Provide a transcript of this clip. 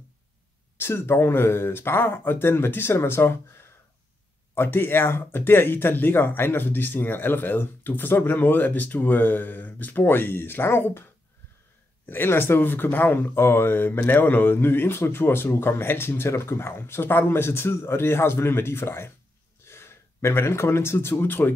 Tid borgerne sparer, og den værdisætter man så. Og deri der ligger ejendomsværdistigningerne allerede. Du forstår det på den måde, at hvis du bor i Slangerup, eller et eller andet sted ude for København, og man laver noget ny infrastruktur, så du kommer en halv time tættere på København, så sparer du en masse tid, og det har selvfølgelig en værdi for dig. Men hvordan kommer den tid til udtryk?